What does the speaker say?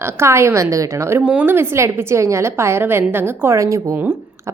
കായും വെന്ത് കിട്ടണം. ഒരു 3 വിസിലടുപ്പിച്ച് കഴിഞ്ഞാൽ പയർ വെന്തങ്ങ് കുഴഞ്ഞു പോവും.